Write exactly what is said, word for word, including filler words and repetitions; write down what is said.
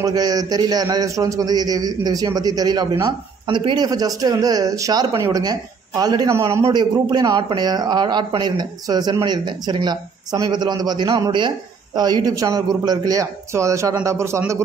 உங்களுக்கு தெரியல, நிறைய ஸ்டூடெண்ட்ஸ்க்கு வந்து இது இந்த விஷயம் பற்றி தெரியல அப்படின்னா அந்த பிடிஎஃப் ஜஸ்ட்டு வந்து ஷேர் பண்ணி விடுங்க. ஆல்ரெடி நம்ம நம்மளுடைய குரூப்லேயே நான் ஆட் பண்ணி ஆட் பண்ணியிருந்தேன், ஸோ சென்ட் பண்ணியிருந்தேன், சரிங்களா? சமீபத்தில் வந்து பார்த்தீங்கன்னா நம்மளுடைய யூடியூப் சேனல் குரூப்பில் இருக்கு இல்லையா, ஸோ அதை short and topper, so அந்த.